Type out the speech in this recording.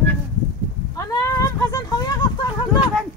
Anam kazan havaya kalktı arkamda.